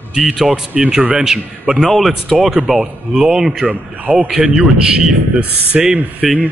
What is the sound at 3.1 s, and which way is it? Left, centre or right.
Speech, right.